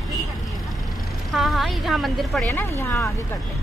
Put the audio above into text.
हाँ हाँ, ये जहाँ मंदिर पड़े है ना, यहाँ आगे करते हैं।